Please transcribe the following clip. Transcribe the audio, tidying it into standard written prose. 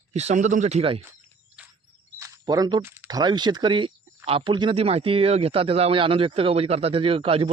ही समजा तुमचं ठीक आहे, परंतु ठराविक शेतकरी आपुलकीनं ती माहिती घेतात, त्याचा म्हणजे आनंद व्यक्त म्हणजे करतात, त्याची काळजी.